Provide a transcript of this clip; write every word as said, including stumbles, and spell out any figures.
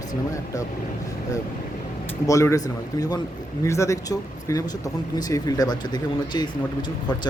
Cinema, একটা বলিউডের cinema. তুমি যখন মির্জা দেখছো স্ক্রিনে বসে, তখন তুমি সেই ফিলটা পাচ্ছ, দেখে মনে হচ্ছে এই সিনেমাটার পিছনে খরচা।